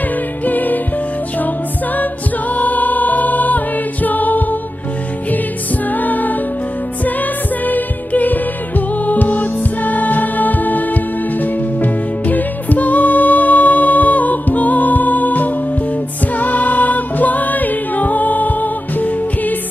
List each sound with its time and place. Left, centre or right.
0.5 s music: left
2.5 s music: left
5.9 s music: left
7.6 s music: left